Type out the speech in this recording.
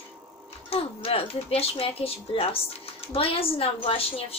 O, wybierzmy jakiś blast, bo ja znam właśnie.